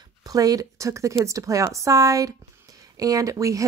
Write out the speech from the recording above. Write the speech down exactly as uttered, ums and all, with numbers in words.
Played, took the kids to play outside, and we hit